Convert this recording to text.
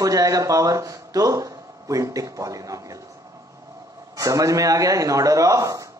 हो जाएगा पावर, तो क्विंटिक पॉलिनोमियल। समझ में आ गया? In order of.